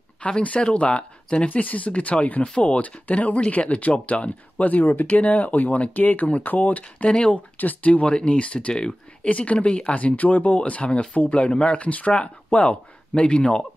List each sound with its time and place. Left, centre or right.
0.2 s speech: left
1.5 s speech: left
6.8 s speech: left
7.5 s speech: left
8.1 s speech: left
9.3 s speech: left
9.9 s speech: left